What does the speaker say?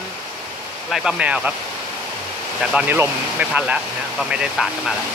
ไร่ป้าแมวครับ แต่ตอนนี้ลมไม่พัดแล้วนะก็ไม่ได้สาดเข้ามาแล้ว